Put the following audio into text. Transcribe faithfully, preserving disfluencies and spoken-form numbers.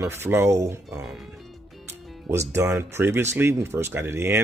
Flow um, was done previously when we first got it in.